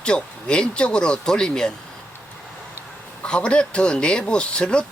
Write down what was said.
쪽 왼쪽으로 돌리면 카브레터 내부 슬롯.